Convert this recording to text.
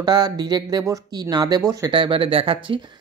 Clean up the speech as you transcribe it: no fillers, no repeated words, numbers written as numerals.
ওটা ডিরেক্ট দেবো কি না দেবো সেটা এবারে দেখাচ্ছি।